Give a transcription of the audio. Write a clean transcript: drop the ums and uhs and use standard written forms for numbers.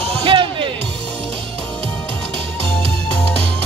Candy.